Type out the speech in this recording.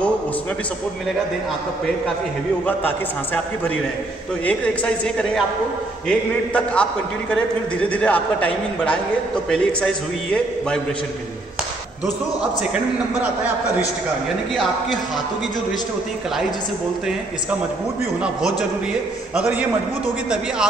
तो उसमें भी सपोर्ट मिलेगा। Then आपका पेट काफ़ी हैवी होगा ताकि सांसें आपकी भरी रहे। तो एक एक्सरसाइज ये करेंगे, आपको 1 मिनट तक आप कंटिन्यू करें, फिर धीरे धीरे आपका टाइमिंग बढ़ाएंगे। तो पहली एक्सरसाइज हुई है वाइब्रेशन के लिए। दोस्तों अब सेकंड नंबर आता है आपका रिस्ट का, यानी कि आपके हाथों की जो रिस्ट होती है, कलाई जिसे बोलते हैं, इसका मजबूत भी होना बहुत ज़रूरी है। अगर ये मजबूत होगी तभी आप।